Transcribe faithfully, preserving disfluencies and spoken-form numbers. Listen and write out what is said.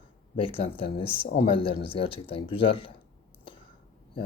Beklentileriniz, amelleriniz gerçekten güzel.